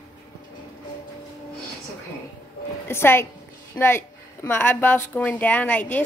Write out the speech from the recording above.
It's okay. It's like my eyebrows going down like this.